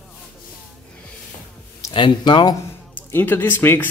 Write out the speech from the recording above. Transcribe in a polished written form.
And now into this mix